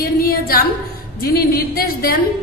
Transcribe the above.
নিয়ে যান, যিনি নির্দেশ দেন।